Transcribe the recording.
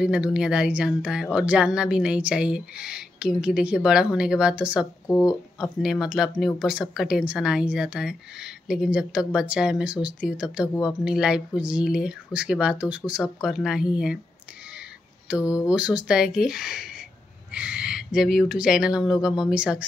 ना दुनियादारी जानता है और जानना भी नहीं चाहिए, क्योंकि देखिए बड़ा होने के बाद तो सबको अपने मतलब अपने ऊपर सबका टेंशन आ ही जाता है। लेकिन जब तक बच्चा है मैं सोचती हूँ तब तक वो अपनी लाइफ को जी ले, उसके बाद तो उसको सब करना ही है। तो वो सोचता है कि जब यूट्यूब चैनल हम लोग का मम्मी।